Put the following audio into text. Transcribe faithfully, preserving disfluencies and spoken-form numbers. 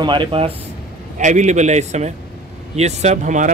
हमारे पास अवेलेबल है इस समय, ये सब हमारा।